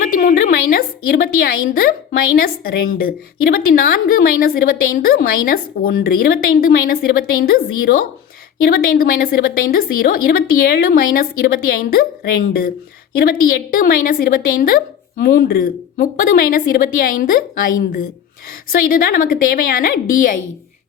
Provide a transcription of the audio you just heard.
23 minus 25 minus 2, 24 minus 25 minus 1, 25 minus 25 0, 25 minus 25 0, 27 minus 25 2, 28 minus 25 3, 30 minus 25 5. So இதுதான் நமக்கு தேவையான DI.